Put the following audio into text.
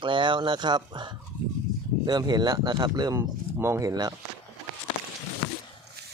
แล้วนะครับ เริ่มเห็นแล้วนะครับ เริ่มมองเห็นแล้ว